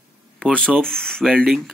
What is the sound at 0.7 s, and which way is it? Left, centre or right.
Speech, centre.